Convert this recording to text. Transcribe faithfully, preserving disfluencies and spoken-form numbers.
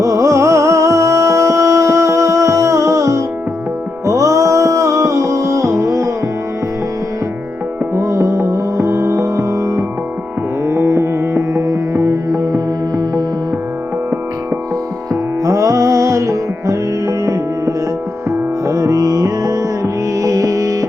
ಓ ಓ ಓ ಹಾಲು ಹಳ್ಳ ಹರಿಯಲಿ.